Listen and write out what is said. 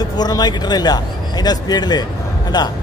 പൂർണ്ണമായി കിട്ടണില്ല അതിന്റെ സ്പീഡിൽ. കണ്ടാ?